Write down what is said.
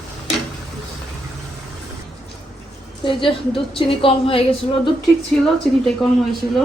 এই যে দুধ চিনি কম হয়ে গেছিলো, দুধ ঠিক ছিল, চিনিটাই কম হয়েছিল।